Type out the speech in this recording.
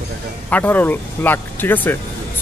18 লাখ, ঠিক আছে।